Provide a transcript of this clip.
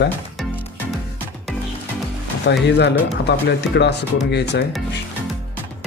आता हे झालं. आता आपल्याला तिकडं असं करून घ्यायचं आहे.